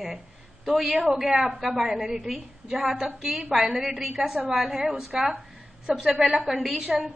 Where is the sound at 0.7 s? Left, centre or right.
Centre.